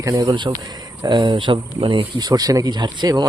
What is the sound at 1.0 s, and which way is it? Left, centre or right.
A man's voice, right.